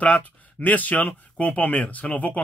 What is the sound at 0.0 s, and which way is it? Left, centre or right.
Speech, left.